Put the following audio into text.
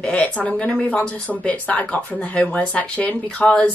Bits, and I'm going to move on to some bits that I got from the homeware section because